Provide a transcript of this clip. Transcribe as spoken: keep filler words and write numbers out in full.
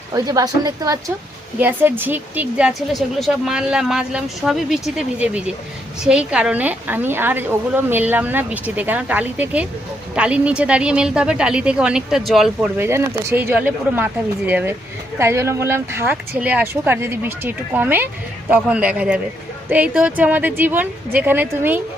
ওই যে বাসন দেখতে পাচ্ছ, গ্যাসের ঝিক টিক যা ছিল সেগুলো সব মারলাম, মাজলাম, সবই বৃষ্টিতে ভিজে ভিজে। সেই কারণে আমি আর ওগুলো মেললাম না বৃষ্টিতে, কেন টালি থেকে, টালির নিচে দাঁড়িয়ে মেলতে হবে, টালি থেকে অনেকটা জল পড়বে জানো তো, সেই জলে পুরো মাথা ভিজে যাবে। তাই জন্য বললাম থাক, ছেলে আসুক, আর যদি বৃষ্টি একটু কমে তখন দেখা যাবে। তো এই তো হচ্ছে আমাদের জীবন, যেখানে তুমি।